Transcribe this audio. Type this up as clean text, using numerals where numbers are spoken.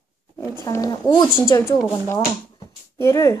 이렇게 하면, 오, 진짜 이쪽으로 간다. 얘를.